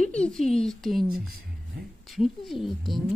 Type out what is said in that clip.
リジリしてんの。チリチリしてんの。